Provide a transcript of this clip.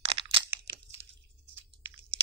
(no speech)